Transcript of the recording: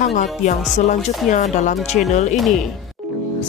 Hangat yang selanjutnya dalam channel ini.